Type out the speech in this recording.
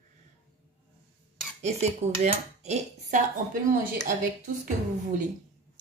Et c'est couvert. Et ça, on peut le manger avec tout ce que vous voulez.